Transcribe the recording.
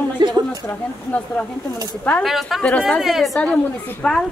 No llegó nuestro agente municipal, pero está el secretario municipal.